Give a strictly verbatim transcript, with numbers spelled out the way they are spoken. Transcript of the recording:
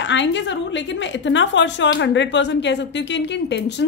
आएंगे जरूर, लेकिन मैं इतना for sure hundred percent कह सकती हूँ कि इनके इंटेंशन।